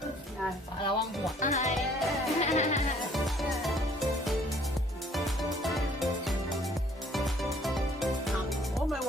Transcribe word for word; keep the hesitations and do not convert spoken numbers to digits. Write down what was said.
ระวังหัว 我咪。